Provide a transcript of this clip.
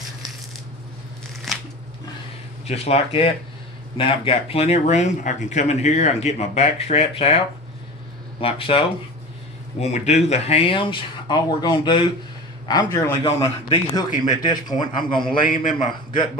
Just like that. Now I've got plenty of room. I can come in here, I can get my back straps out, like so. When we do the hams, all we're gonna do, I'm generally gonna de-hook him at this point. I'm gonna lay him in my gut.